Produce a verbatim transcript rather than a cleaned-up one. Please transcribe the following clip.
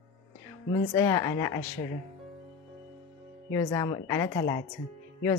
Mun tsaya a na ashirin, yau za mu a na talatin. Yau.